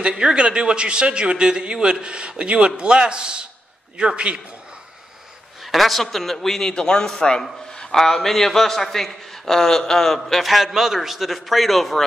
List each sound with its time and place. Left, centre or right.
0.2 s a man's voice: right
5.7 s a man's voice: centre
6.7 s a man's voice: left; by 12.0 s centre